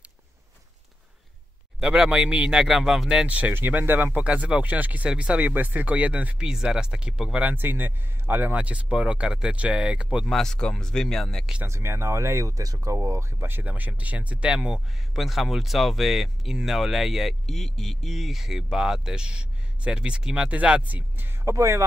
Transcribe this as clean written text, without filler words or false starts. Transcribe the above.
Dobra, moi mili, nagram wam wnętrze. Już nie będę wam pokazywał książki serwisowej, bo jest tylko jeden wpis, zaraz taki pogwarancyjny, ale macie sporo karteczek pod maską z wymian, jakiś tam zmiana oleju, też około chyba 7-8 tysięcy temu, płyn hamulcowy, inne oleje i chyba też serwis klimatyzacji. Opowiem wam